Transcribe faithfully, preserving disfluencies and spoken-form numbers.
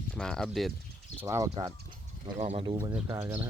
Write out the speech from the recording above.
มาอัปเดตสภาพอากาศ แล้วก็มาดูบรรยากาศกันนะฮะ